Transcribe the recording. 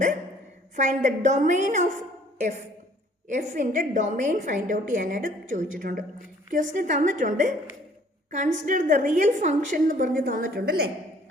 Find the domain of f. എഫിന്റെ domain find out ചെയ്യാനായിട്ട് ചോദിച്ചിട്ടുണ്ട്. ക്വസ്റ്റ്യൻ തന്നിട്ടുണ്ട്. Consider the real function എന്ന് പറഞ്ഞ് തന്നിട്ടുണ്ട്, അല്ലേ?